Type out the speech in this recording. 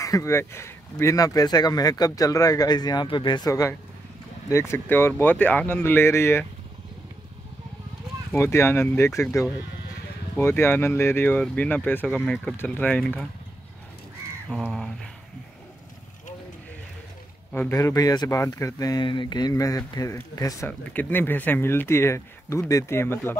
बिना पैसे का मेकअप चल रहा है गाइस यहाँ पे भैंसों का, देख सकते हो। और बहुत ही आनंद ले रही है, बहुत ही आनंद, देख सकते हो भाई, बहुत ही आनंद ले रही है। और बिना पैसों का मेकअप चल रहा है इनका। और भैरू भैया से बात करते हैं कि इनमें से भैंसा कितनी भैंसें मिलती है, दूध देती है मतलब।